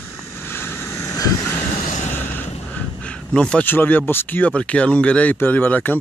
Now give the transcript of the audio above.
Non faccio la via boschiva perché allungherei per arrivare al